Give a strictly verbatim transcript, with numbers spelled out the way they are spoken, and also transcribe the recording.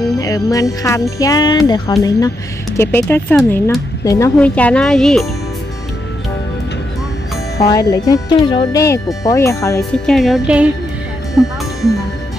Ở mượn khăm thiên để khó này nó chỉ biết rất sao này nó để nó huy cha nó gì hỏi lấy cho cho rau đê của bố giờ họ lấy cho cho rau đê.